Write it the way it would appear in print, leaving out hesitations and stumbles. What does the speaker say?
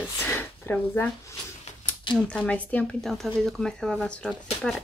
Pra usar. Não tá mais tempo, então talvez eu comece a lavar as fraldas separadas.